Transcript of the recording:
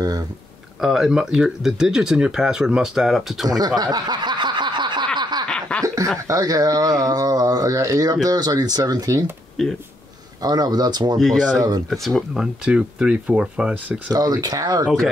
The digits in your password must add up to 25. Okay, hold on. I got 8 up there, so I need 17? Yeah. Oh, no, but that's 1 plus 7. That's 1, 2, 3, 4, 5, 6, 7, Oh, the character.